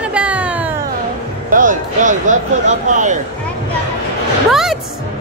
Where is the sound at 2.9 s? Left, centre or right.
Right.